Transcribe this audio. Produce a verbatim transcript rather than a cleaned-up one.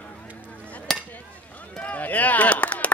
That's Yeah.